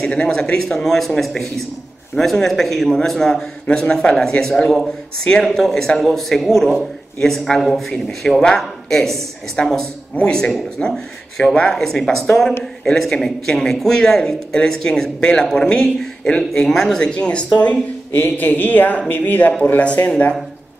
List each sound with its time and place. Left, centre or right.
0.0 s a man's voice: centre